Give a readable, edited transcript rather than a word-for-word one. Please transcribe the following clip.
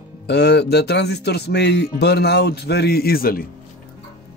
The transistors may burn out very easily.